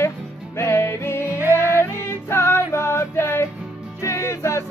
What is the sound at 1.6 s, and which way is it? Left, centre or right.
Music, left.